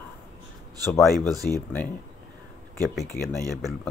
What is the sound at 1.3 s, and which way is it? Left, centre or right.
Speech, centre.